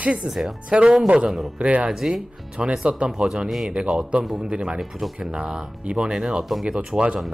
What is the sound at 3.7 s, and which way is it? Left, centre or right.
Speech, right.